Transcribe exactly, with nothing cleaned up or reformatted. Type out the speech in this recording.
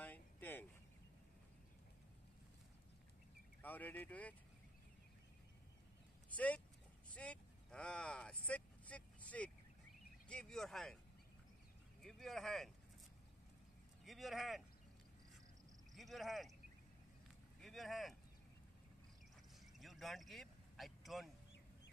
Nine, ten. Now ready to it? Sit, sit, ah, sit, sit, sit. Give your hand. Give your hand. Give your hand. Give your hand. Give your hand. You don't give, I don't.